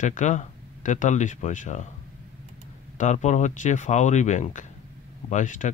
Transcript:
টাকা 43 পয়সা। তারপর হচ্ছে ফাউরি ব্যাংক 22 টাকা।